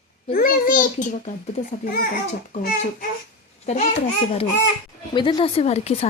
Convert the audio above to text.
మిథున రాశి వారికి ఇది ఒక అద్భుత సమయంగా కూడా చెప్పుకోవచ్చు. తర్వాత రాశి వారు మిథున రాశి వారికి.